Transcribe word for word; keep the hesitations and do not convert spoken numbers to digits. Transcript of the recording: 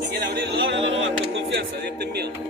Si quiere abrirlo, ábralo nomás, con confianza, este es mío.